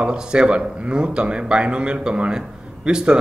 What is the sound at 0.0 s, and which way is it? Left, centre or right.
A man's voice, centre.